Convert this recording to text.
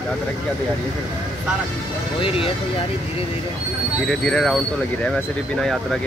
यात्रा की क्या तैयारी है फिर? हो ही रही है तैयारी धीरे धीरे। धीरे धीरे राउंड तो लगी रहे वैसे भी बिना यात्रा के।